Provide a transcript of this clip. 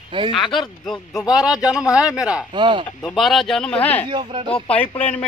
अगर दोबारा जन्म है मेरा, दोबारा जन्म है तो पाइपलाइन में।